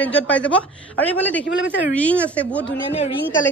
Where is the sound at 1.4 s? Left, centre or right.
Left.